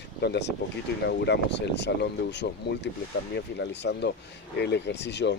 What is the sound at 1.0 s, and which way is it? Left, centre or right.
Speech, left.